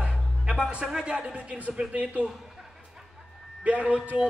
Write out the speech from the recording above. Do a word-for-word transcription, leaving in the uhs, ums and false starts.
Emang sengaja dibikin seperti itu biar lucu.